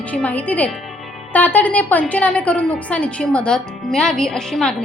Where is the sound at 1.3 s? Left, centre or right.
Left.